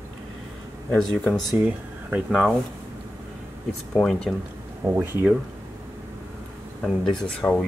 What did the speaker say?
As you can see right now, it's pointing over here, and this is how